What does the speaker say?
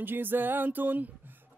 معجزات.